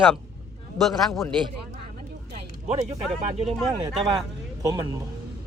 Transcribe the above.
ครับ เบื้องทางพุ่นดิ บ่ได้อยู่ไกลดอกบ้านอยู่ในเมืองเนี่ยแต่ว่าผมมัน